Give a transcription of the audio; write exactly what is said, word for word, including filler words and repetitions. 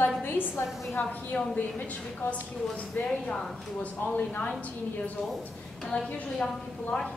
Like this, like we have here on the image, because he was very young. He was only nineteen years old. And like usually young people are,